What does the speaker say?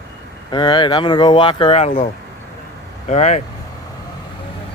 All right, I'm gonna go walk around a little. All right.